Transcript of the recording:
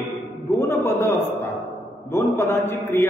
दोन पद असतात, दोन पदांची क्रिया.